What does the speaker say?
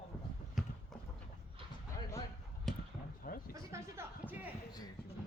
잘할 수 있어.